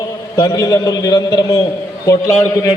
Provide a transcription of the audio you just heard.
తల్లిదండ్రులు నిరంతరము కొట్లాడుకునే.